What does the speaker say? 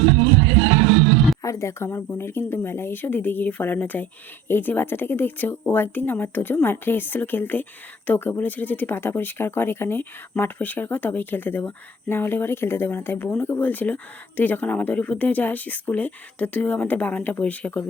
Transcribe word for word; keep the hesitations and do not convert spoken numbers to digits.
আর দেখো আমার বোনের কিন্তু মেলায় এসেও দিদিগিরি ফলানো যায়। এই যে বাচ্চাটাকে দেখছো, ও একদিন আমার তোজো মাঠে এসেছিলো খেলতে, তো ওকে বলেছিল যে তুই পাতা পরিষ্কার কর, এখানে মাঠ পরিষ্কার কর, তবেই খেলতে দেবো, না হলে পরে খেলতে দেবো না। তাই বোন ওকে বলছিল তুই যখন আমাদের উপর দিয়ে যাস স্কুলে, তো তুইও আমাদের বাগানটা পরিষ্কার করবি।